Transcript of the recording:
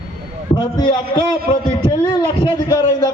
ప్రతి అక్క, ప్రతి చెల్లి లక్షాధికారి అయింది.